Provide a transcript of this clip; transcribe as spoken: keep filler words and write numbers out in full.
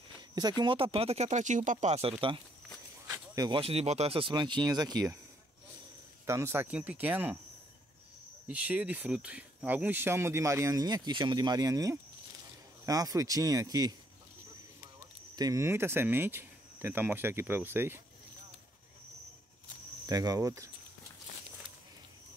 Isso aqui é uma outra planta que é atrativo para pássaro, tá? Eu gosto de botar essas plantinhas aqui, ó. Tá no saquinho pequeno e cheio de frutos. Alguns chamam de marianinha, aqui chamam de marianinha. É uma frutinha aqui. Tem muita semente. Vou tentar mostrar aqui para vocês. Pega outra.